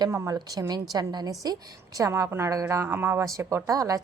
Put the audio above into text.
మమ్మల్ని క్షమించండి అనేసి క్షమాపణ అడగడం అమావాస్య పూట అలా.